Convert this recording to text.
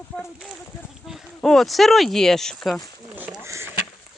Пару дней, во-первых, должны О, сироєшка.